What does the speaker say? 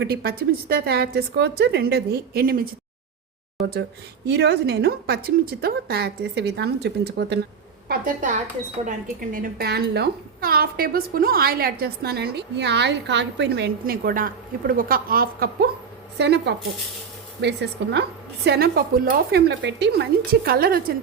ఒకటి పచ్చిమిర్చితో తయారు చేసుకోవచ్చు, రెండోది ఎండుమిర్చి చేసుకోవచ్చు. ఈరోజు నేను పచ్చిమిర్చితో తయారు చేసే విధానం చూపించబోతున్నాను. పచ్చడి తయారు చేసుకోవడానికి ఇక్కడ నేను ప్యాన్లో half table spoon oil add చేస్తున్నానండి. ఈ ఆయిల్ కాగిపోయిన వెంటనే కూడా ఇప్పుడు ఒక హాఫ్ కప్పు శనగపప్పు వేసేసుకుందాం. శనగపప్పు లో ఫ్లేమ్లో పెట్టి మంచి కలర్ వచ్చిన